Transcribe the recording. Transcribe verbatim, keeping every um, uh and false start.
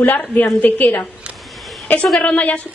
De Antequera. Eso que ronda ya.